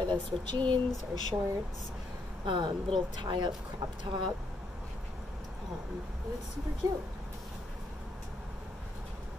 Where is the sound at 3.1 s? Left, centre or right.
Right.